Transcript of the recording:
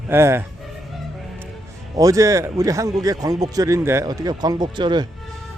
예. 어제 우리 한국의 광복절인데 어떻게 광복절을